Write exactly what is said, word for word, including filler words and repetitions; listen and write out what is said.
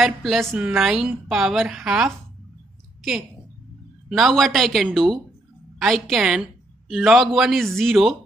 Plus nine power half. Okay, now what I can do, I can log one is zero.